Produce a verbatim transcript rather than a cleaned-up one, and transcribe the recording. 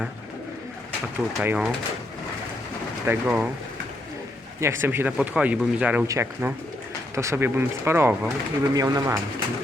O tutaj, o. Tego. Nie chcę mi się tam podchodzić, bo mi zaraz uciekną. To sobie bym sparował i bym miał na mamki.